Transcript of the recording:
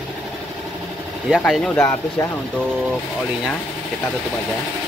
Ya, kayaknya udah habis ya untuk olinya. Kita tutup aja.